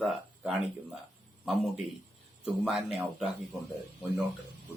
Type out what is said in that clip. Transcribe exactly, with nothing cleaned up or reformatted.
കാണിക്കുന്ന മമ്മൂട്ടി സുകുമാരനെ ഔട്ടാക്കിക്കൊണ്ട് മുന്നോട്ട്.